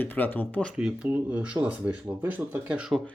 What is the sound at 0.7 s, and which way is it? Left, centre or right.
Speech, centre.